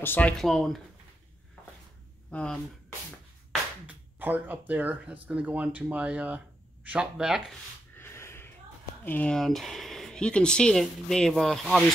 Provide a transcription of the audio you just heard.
A Syclone part up there that's going to go onto my shop vac, and you can see that they've